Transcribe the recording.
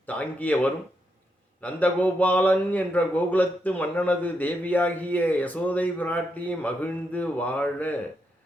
தாங்கியவரும் நந்தகோபாலன் என்ற கோகுலத்து மன்னனது தேவியாகிய யசோதை பிராட்டி மகிழ்ந்து வாழ.